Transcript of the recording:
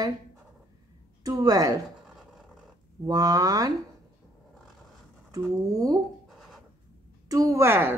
12. 1, 2, 12.